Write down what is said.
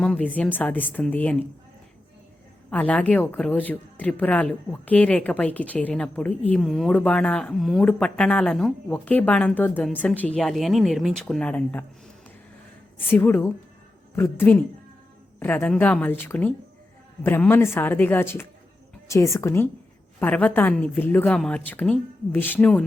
విజయం సాధిస్తుంది అని. అలాగే ఒకరోజు త్రిపురాలు ఒకే రేఖపైకి చేరినప్పుడు ఈ మూడు పట్టణాలను ఒకే బాణంతో ధ్వంసం చెయ్యాలి అని నిర్మించుకున్నాడంట. శివుడు పృథ్విని రథంగా మలుచుకుని, బ్రహ్మను సారథిగా చేసుకుని, పర్వతాన్ని విల్లుగా మార్చుకుని, విష్ణువును